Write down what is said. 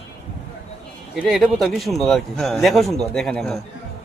এটা বোতামটি সুন্দর আর কি। হ্যাঁ, দেখো সুন্দর, দেখেন আমরা।